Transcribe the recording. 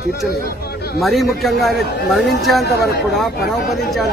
తీర్చలేదు. మరీ ముఖ్యంగా ఆయన మరణించేంత వరకు కూడా, పరమపదించేంత.